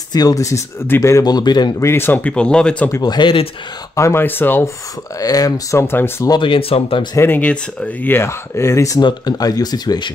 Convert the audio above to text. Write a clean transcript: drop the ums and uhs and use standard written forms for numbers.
Still, this is debatable a bit, and really some people love it, some people hate it. I myself am sometimes loving it, sometimes hating it. Yeah, it is not an ideal situation.